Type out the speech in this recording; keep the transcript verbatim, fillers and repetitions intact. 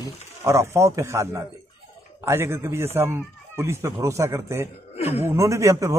और अफवाहों पे ख्याल ना दे। आज अगर कभी जैसा हम पुलिस पे भरोसा करते हैं तो वो उन्होंने भी हम पे।